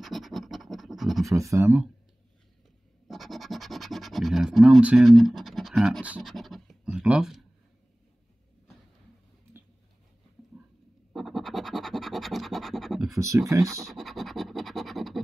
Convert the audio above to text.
Looking for a thermal. We have mountain, hat, and a glove. Look for a suitcase.